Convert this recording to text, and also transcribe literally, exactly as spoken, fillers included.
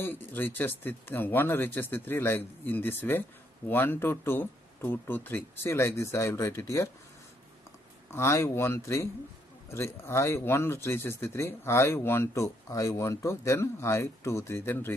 Reaches the one reaches the three like in this way, one to two, two to three. See, like this I will write it here. I one three, I one reaches the three, I one two, I one two, then I two three, then reach.